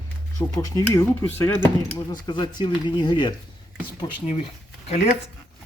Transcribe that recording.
Що в поршневій групі всередині, можна сказати, цілий вінігрет з поршневих колець.